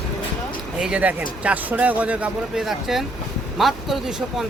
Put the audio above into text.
এই যে দেখেন, 400 টাকা গজের কাপড় পেয়ে যাচ্ছেন মাত্র 250।